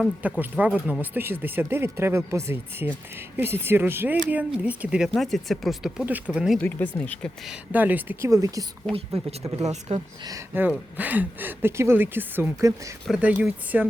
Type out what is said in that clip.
Також два в одному, 169 travel позиції. І ось ці рожеві, 219, це просто подушки, вони йдуть без знижки. Далі ось такі великі, ой, вибачте, будь ласка, такі великі сумки продаються.